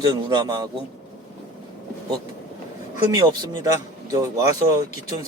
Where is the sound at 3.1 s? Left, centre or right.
Centre.